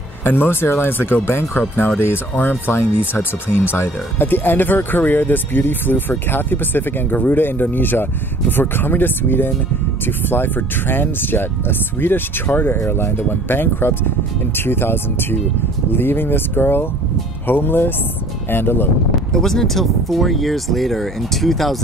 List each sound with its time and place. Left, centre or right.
0.2 s speech: left
2.6 s speech: left
19.3 s speech: centre